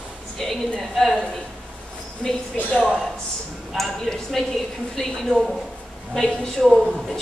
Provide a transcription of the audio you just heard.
Is getting in there early, meat-free diets, just making it completely normal, making sure that